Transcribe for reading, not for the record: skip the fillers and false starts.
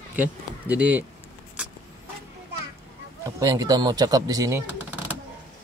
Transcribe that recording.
Okey, jadi apa yang kita mau cakap di sini?